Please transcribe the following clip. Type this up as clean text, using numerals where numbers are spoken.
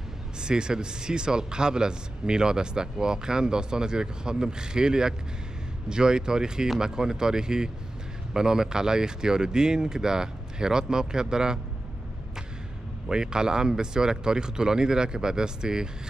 330 سال قبل از میلاد است. واقعا داستان از که خواندم، خیلی یک جای تاریخی، مکان تاریخی به نام قلعه اختیارالدین که در هرات موقعیت داره و این قلعه هم بسیار یک تاریخ طولانی داره که به دست.